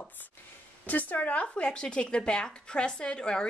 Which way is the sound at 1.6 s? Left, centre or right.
Left.